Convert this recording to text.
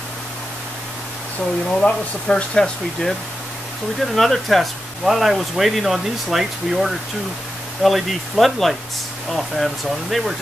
So, you know, that was the first test we did. So we did another test. While I was waiting on these lights, we ordered two LED floodlights off Amazon, and they were